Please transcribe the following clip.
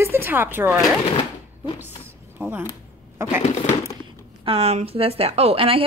Here's the top drawer. Oops, hold on. Okay. So that's that. Oh, and I